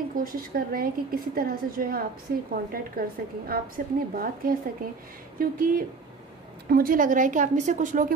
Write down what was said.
कोशिश कर रहे हैं कि किसी तरह से जो है आपसे कांटेक्ट कर सकें, आपसे अपनी बात कह सकें, क्योंकि मुझे लग रहा है कि आप में से कुछ लोग।